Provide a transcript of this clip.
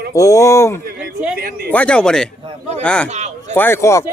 โอ้ ควายเจ้าบ่นี่ ควายคอก